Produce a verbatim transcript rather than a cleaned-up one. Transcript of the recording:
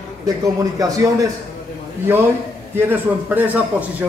De comunicaciones y hoy tiene su empresa posicionada.